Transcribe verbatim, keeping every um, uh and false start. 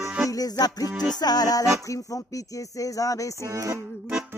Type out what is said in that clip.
Ils les appliquent tous à la lettre, ils me font pitié ces imbéciles.